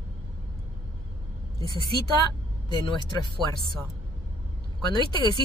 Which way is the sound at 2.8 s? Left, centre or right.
Centre.